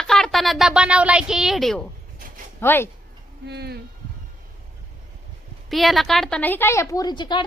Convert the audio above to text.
काढताना बनवलाय की येडिओ होय. पियाला काढताना ही काय या पुरीची काढ.